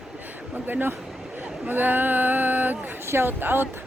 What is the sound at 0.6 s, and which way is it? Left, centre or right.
Speech, right.